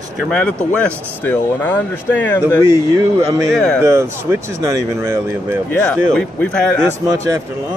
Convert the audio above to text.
You're mad at the West still, and I understand the Wii U. I mean, the Switch is not even readily available. Yeah, still. We've had this much after launch.